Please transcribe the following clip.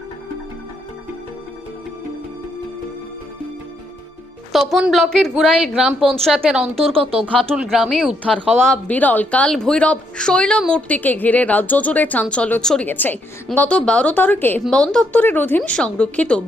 তপন ব্লকের গুড়াইল গ্রাম পঞ্চায়েতের অন্তর্গত ঘাটুল গ্রামে উদ্ধার হওয়া বিরল কাল ভৈরব শৈল মূর্তিকে ঘিরে রাজ্য জুড়ে চাঞ্চল্য ছড়িয়েছে। গত 12 তারিখে বন দপ্তরের অধীন সংরক্ষিত।